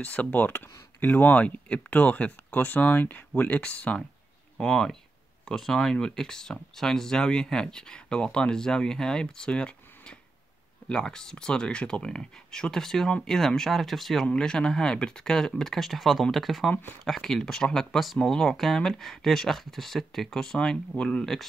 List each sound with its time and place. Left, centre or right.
0.0 s speech: centre